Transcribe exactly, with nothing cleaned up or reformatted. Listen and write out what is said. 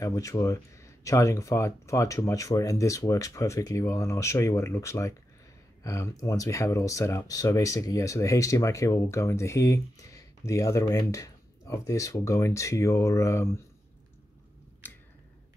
uh, which were charging far, far too much for it, and this works perfectly well, and I'll show you what it looks like um, once we have it all set up. So basically, yeah, so the H D M I cable will go into here. The other end of this will go into your um,